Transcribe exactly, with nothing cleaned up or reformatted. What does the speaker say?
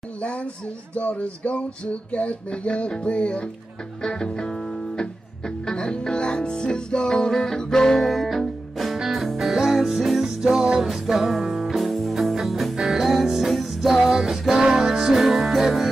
Lance's daughter's going to get me a beer. And Lance's daughter's gone. Lance's daughter's gone. Lance's daughter's going to get me.